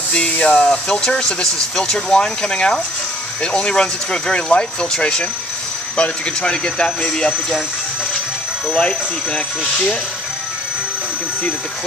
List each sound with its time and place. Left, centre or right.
0.4 s speech: centre
2.1 s speech: centre
8.7 s speech: centre